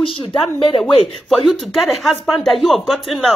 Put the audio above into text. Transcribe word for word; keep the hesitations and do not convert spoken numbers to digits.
You that made a way for you to get a husband that you have gotten now.